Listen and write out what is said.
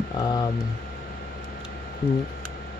Who